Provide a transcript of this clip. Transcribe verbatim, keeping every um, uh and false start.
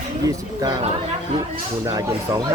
ยี่สิบเก้า มิถุนายน